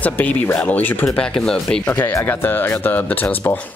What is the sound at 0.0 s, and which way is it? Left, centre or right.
Speech, left.